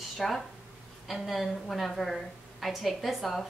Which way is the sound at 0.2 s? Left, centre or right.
Centre.